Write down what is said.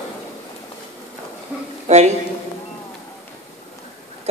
Ready?